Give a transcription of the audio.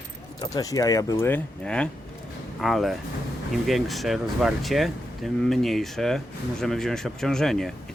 To też jaja były, nie? Ale im większe rozwarcie, tym mniejsze możemy wziąć obciążenie. I